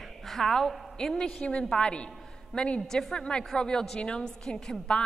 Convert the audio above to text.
How, in the human body, many different microbial genomes can combine.